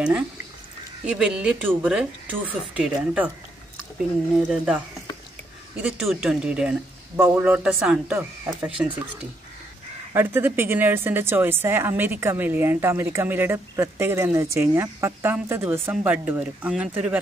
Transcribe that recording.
ആണ്. ഈ വലിയ ട്യൂബർ 250യുടെ ആണ് കേട്ടോ. പിന്നെ ഇതാ ഇത് 220യുടെ ആണ്. ബൗൾ ലോട്ടസ് ആണ് കേട്ടോ, അഫെക്ഷൻ 60. അടുത്തത് ബിഗിനേഴ്സിന്റെ ചോയ്സായ അമേരിക്ക മേലിയാണ് കേട്ടോ. അമേരിക്ക മേലിയുടെ പ്രത്യേകത എന്ന് വെച്ച് കഴിഞ്ഞാൽ 10-ാമത്തെ ദിവസം ബഡ് വരും. അങ്ങനത്തെ ഒരു